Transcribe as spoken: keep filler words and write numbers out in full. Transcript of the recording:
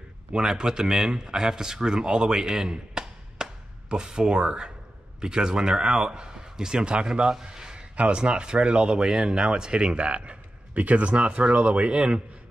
When I put them in, I have to screw them all the way in before, because when they're out, you see what I'm talking about? How it's not threaded all the way in, now it's hitting that. Because it's not threaded all the way in,